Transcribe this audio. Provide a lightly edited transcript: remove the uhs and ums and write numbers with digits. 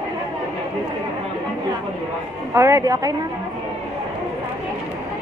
Already, okay na?